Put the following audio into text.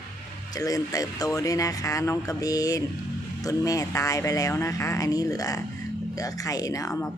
เจริญเติบโตด้วยนะคะ น้องกระเบน ต้นแม่ตายไปแล้วนะคะ อันนี้เหลือไข่นะเอามา